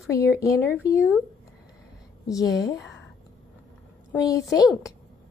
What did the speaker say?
For your interview? Yeah. What do you think?